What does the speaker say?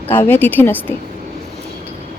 काव्या तिथे नसते.